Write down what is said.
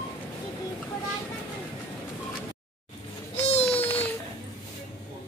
ఇది.